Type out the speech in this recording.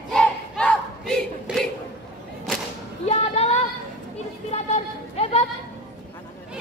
Habibie. Dia adalah inspirator hebat.